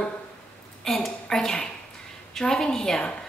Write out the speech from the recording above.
And okay, driving here,